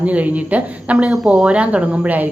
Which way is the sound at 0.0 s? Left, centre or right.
Right.